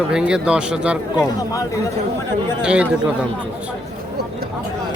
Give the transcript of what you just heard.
ভেঙে 10,000 কম, এই দুটো দাম চলছে।